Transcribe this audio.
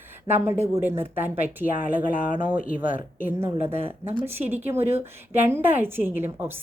നമ്മളുടെ കൂടെ നിർത്താൻ പറ്റിയ ആളുകളാണോ ഇവർ എന്നുള്ളത് നമ്മൾ ശരിക്കും ഒരു 2 ആഴ്ചയെങ്കിലും.